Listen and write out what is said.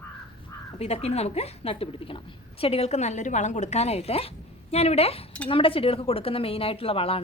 അപ്പോൾ ഇതൊക്കെ ഇനി നമുക്ക് നട്ടുപിടിപ്പിക്കണം. ചെടികൾക്ക് നല്ലൊരു വളം കൊടുക്കാനായിട്ട് ഞാനിവിടെ നമ്മുടെ ചെടികൾക്ക് കൊടുക്കുന്ന മെയിനായിട്ടുള്ള വളമാണ്.